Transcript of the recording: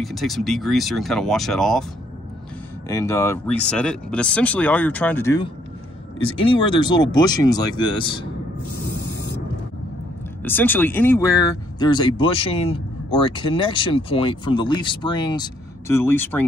You can take some degreaser and kind of wash that off and reset it. But essentially all you're trying to do is anywhere there's little bushings like this, essentially anywhere there's a bushing or a connection point from the leaf springs to the leaf spring.